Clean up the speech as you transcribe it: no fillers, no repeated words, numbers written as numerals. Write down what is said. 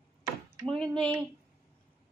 Really?